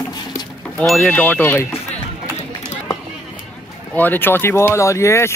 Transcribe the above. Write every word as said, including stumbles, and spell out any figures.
और ये डॉट हो गई। और ये चौथी बॉल और ये।